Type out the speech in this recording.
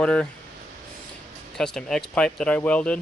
Custom X-pipe that I welded.